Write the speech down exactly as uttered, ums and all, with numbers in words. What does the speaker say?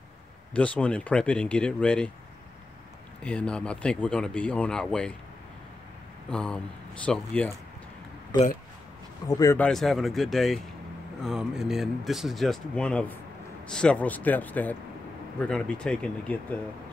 This one and prep it and get it ready. And, um, I think we're gonna be on our way. Um, so yeah, but I hope everybody's having a good day. Um, and then this is just one of several steps that we're gonna be taking to get the